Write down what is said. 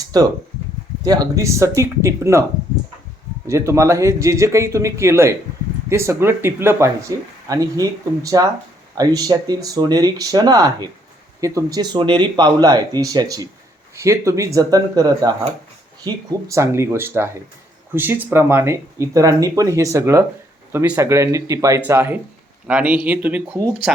दिसतं ते अगदी सटीक टिपणं, म्हणजे तुम्हाला हे जे जे काही तुम्ही केलं आहे ते सगळं टिपलं पाहिजे. आणि ही तुमच्या आयुष्यातील सोनेरी क्षण आहेत, हे तुमची सोनेरी पावलं आहेत यशाची, हे तुम्ही जतन करत आहात, ही खूप चांगली गोष्ट आहे. खुशीचप्रमाणे इतरांनी पण हे सगळं तुम्ही सगळ्यांनी टिपायचं आहे आणि हे तुम्ही खूप चांगलं.